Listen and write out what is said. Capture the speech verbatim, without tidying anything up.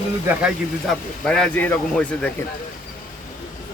কিন্তু দেখাই কিন্তু ভাইয়া যে এরকম হয়েছে দেখেন।